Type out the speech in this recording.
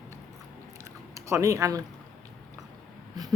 ขอนี่อีกอันหนึ่ง